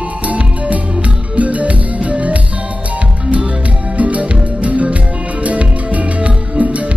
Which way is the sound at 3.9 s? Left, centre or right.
Right.